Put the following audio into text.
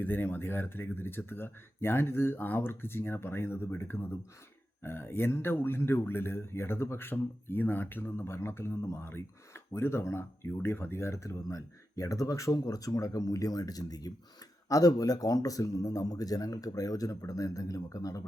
വിധേനയും അധികാരത്തിലേക്ക് തിരിച്ചെത്തുക. ഞാനിത് ആവർത്തിച്ചിങ്ങനെ പറയുന്നതും എടുക്കുന്നതും എന്റെ ഉള്ളിന്റെ ഉള്ളിൽ ഇടതുപക്ഷം ഈ നാട്ടിൽ നിന്ന് ഭരണത്തിൽ നിന്ന് മാറി ഒരു തവണ UDF അധികാരത്തിൽ വന്നാൽ ഇടതുപക്ഷവും കുറച്ചും കൂടെയൊക്കെ മൂല്യമായിട്ട് ചിന്തിക്കും. അതുപോലെ കോൺഗ്രസിൽ നിന്ന് നമുക്ക് ജനങ്ങൾക്ക് പ്രയോജനപ്പെടുന്ന എന്തെങ്കിലുമൊക്കെ നടപടി.